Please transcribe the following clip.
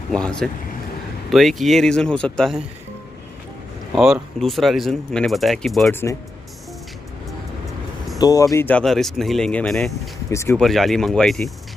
वहाँ से। तो एक ये रीज़न हो सकता है, और दूसरा रीज़न मैंने बताया कि बर्ड्स ने। तो अभी ज़्यादा रिस्क नहीं लेंगे। मैंने इसके ऊपर जाली मंगवाई थी।